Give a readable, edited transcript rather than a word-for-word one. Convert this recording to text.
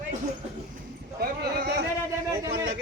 Camera.